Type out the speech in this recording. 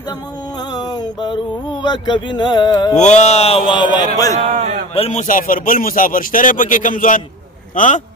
زمونږ بروغه کوینه. وا وا وا، بل مسافر، بل مسافر شته پکې کم ځوان؟ ها.